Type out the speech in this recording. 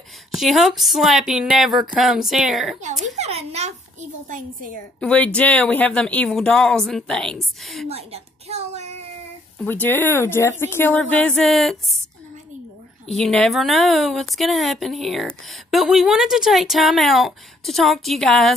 She hopes Slappy never comes here. Yeah, we've got enough evil things here. We do. We have them evil dolls and things. Like Jeff the Killer. We do. Jeff the Killer visits. And there might be more coming. You never know what's going to happen here. But we wanted to take time out to talk to you guys.